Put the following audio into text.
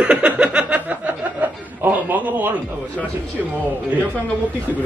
あ、漫画本あるんだ。写真集もお客さんが持ってきてくれ。